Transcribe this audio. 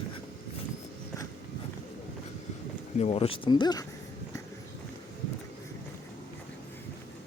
Ліворуч тандир.